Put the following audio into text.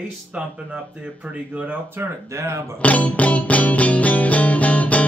Bass thumping up there pretty good. I'll turn it down, but.